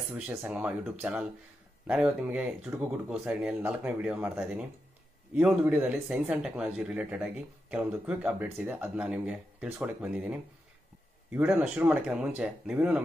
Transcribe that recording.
ವಿಷಯ ಸಂಗಮ YouTube channel. ನಾನಿವತ್ತು ನಿಮಗೆ ಚುಟುಕು ಗುಟುಕು ಸರಣಿಯಲ್ಲಿ ನಾಲ್ಕನೇ ವಿಡಿಯೋ ಮಾಡ್ತಾ ಇದ್ದೀನಿ. ಈ ಒಂದು ವಿಡಿಯೋದಲ್ಲಿ science and technology related ಆಗಿ ಕೆಲವೊಂದು ಕ್ವಿಕ್ ಅಪ್ಡೇಟ್ಸ್ ಇದೆ, ಅದನ್ನ ನಿಮಗೆ ತಿಳಿಸ್ಕೊಡಕ್ಕೆ ಬಂದಿದ್ದೀನಿ. ಈ ವಿಡಿಯೋನ ಶುರು ಮಾಡೋಕ್ಕಿಂತ ಮುಂಚೆ ನೀವೇನು ನಮ್ಮ